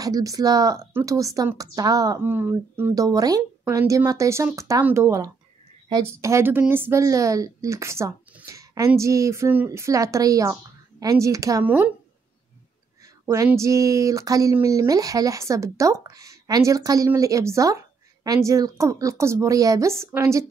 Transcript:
واحد البصله متوسطه مقطعه مدورين، وعندي مطيشه مقطعه مدورة. هادو بالنسبة للكفته. عندي في العطريه عندي الكمون، وعندي القليل من الملح على حسب الذوق، عندي القليل من الابزار، عندي القزبر يابس، وعندي.